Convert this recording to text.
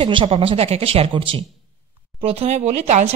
এগুলো সব আপনার সাথে একে একে শেয়ার করছি। প্রথমে বলি তাল।